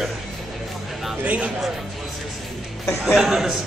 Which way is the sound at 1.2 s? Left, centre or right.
Right.